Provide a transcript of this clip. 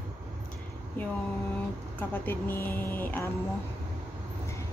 Yung kapatid ni Amo.